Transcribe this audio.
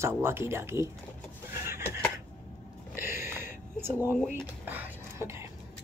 A lucky ducky. It's a long week. Okay.